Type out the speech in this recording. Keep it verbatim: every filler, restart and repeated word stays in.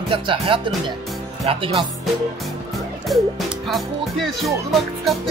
キャッチャー流行ってるんでやっていきます。下降停止をうまく使って。